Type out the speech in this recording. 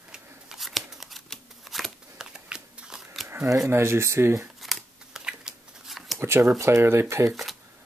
Alright, and as you see, whichever player they pick